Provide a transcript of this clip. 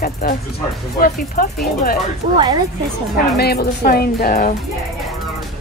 Got the fluffy puffy, but Oh, I like this one. I haven't been able to find.